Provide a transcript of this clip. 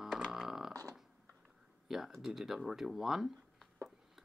Yeah, DDWRT 1.